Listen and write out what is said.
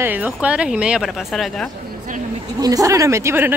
De 2 cuadras y media para pasar acá. Y nosotros nos metimos en una.